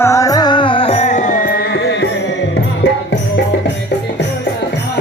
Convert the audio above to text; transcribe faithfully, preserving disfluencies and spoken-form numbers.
है।